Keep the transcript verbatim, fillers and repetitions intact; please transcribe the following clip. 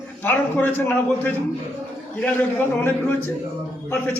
বারণ করেছে না বলতে জন্য। এনার অবদান অনেক রয়েছে। পাতে।